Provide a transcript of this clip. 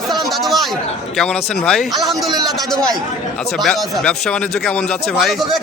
সালাম দাদু ভাই। কেমন আছেন ভাই? আলহামদুলিল্লাহ দাদু ভাই। আচ্ছা, ব্যবসা বাণিজ্য কেমন যাচ্ছে ভাই?